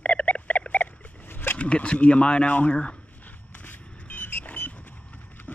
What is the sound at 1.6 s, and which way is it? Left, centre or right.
Speech, left.